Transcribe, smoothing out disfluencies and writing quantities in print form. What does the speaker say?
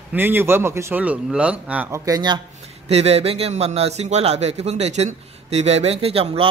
Nếu như với một cái số lượng lớn. Ok nha. Thì về bên cái mình xin quay lại về cái vấn đề chính. Thì về bên cái dòng loa.